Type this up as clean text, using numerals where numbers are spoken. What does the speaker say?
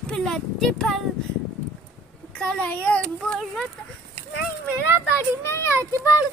पिलाती फल खड़ाया बोल रहा था, नहीं मेरा बारी नहीं आती। बाल।